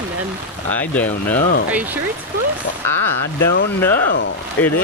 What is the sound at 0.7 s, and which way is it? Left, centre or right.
Speech, centre.